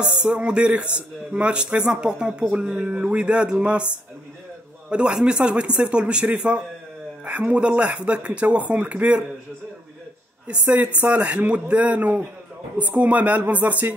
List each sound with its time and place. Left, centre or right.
0.2 s speech: centre
10.4 s speech: centre